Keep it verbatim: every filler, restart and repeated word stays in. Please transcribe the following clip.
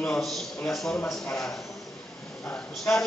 Unos, unas formas para, para buscarle.